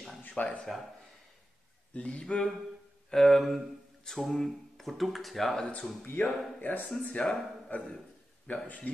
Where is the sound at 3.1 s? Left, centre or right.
Centre.